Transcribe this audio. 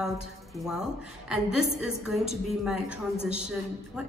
Out well. And this is going to be my transition. What